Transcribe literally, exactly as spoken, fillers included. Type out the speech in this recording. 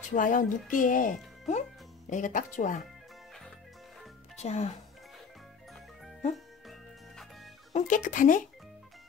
좋아요. 눕기에, 응? 여기가 딱 좋아. 자, 응? 응, 깨끗하네?